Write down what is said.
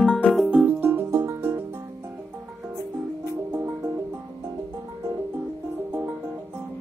(no speech)